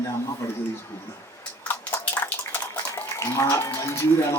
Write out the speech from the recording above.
എന്റെ അമ്മ പഠിച്ചത് ഈ സ്കൂളിലാണ്. അമ്മ മഞ്ചൂരാണ്.